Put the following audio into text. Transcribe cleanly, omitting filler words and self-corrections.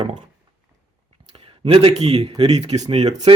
Не такий рідкісний, як цей.